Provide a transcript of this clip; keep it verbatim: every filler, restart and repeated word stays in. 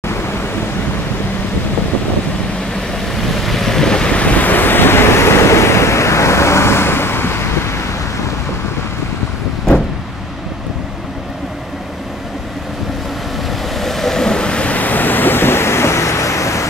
(no speech)